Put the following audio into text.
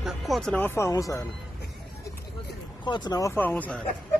Na court na wafa ho saa no. Court na wafa ho saa no.